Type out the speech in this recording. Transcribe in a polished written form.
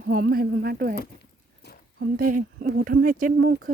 หอมให้มามาด้วย หอมแดงโอ้โหทำไม7 โมงครึ่ง